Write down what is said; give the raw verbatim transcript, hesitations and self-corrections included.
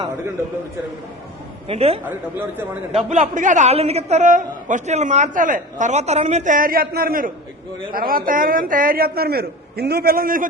అడగండి, డబ్బులు ఎవరు ఇచ్చారు? ఏంటి? అడగ, డబ్బులు ఎవరు ఇచ్చారు అడగండి. డబ్బులు అప్పుడు కాదు, వాళ్ళు ఎందుకు ఇస్తారు? ఫస్ట్ వీళ్ళు మార్చాలి. తర్వాత తరాన్ని మీరు తయారు చేస్తున్నారు. మీరు తర్వాత తయారు తయారు చేస్తున్నారు. మీరు హిందూ పిల్లల్ని తీసుకొచ్చి.